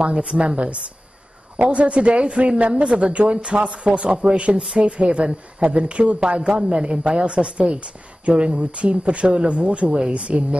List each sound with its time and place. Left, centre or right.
0.0 s a woman's voice: right